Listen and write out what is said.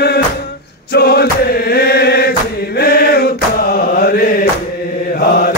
चोले जिवें उतारे। हर।